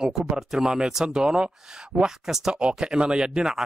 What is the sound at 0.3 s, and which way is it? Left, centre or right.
Speech, centre.